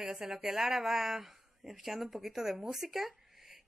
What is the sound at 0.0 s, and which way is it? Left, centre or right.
Speech, centre.